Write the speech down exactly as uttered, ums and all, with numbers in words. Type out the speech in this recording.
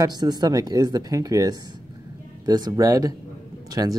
Attached to the stomach is the pancreas. This red transition.